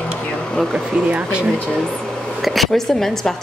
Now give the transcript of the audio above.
Thank you. Little graffiti action. Hey, bitches. Okay. Where's the men's bathroom?